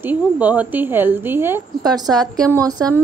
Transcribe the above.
हूँ, बहुत ही हेल्दी है। बरसात के मौसम।